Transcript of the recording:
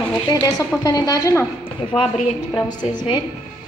Não vou perder essa oportunidade, não. Eu vou abrir aqui pra vocês verem.